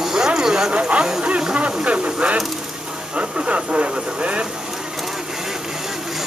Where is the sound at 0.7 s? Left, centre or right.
Right.